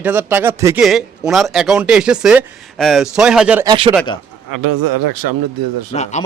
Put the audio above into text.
60,000 টাকা থেকে ওনার অ্যাকাউন্টে এসেছে 6,100 টাকা। 8,100, সামনে 2,000। না।